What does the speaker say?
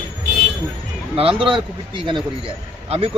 নানান ধরনের কুকীর্তি এখানে করি যায়। আমি।